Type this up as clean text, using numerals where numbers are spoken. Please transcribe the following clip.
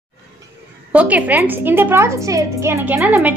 okay friends, இந்த project செய்யறதுக்கு எனக்கு என்னென்ன